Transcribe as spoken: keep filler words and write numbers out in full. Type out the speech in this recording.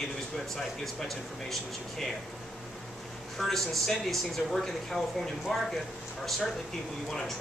Annuities website, get as much information as you can. Curtis and Cindy, since they work in the California market, are certainly people you want to